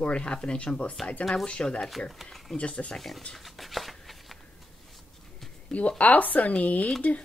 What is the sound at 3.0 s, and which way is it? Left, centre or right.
Speech, centre.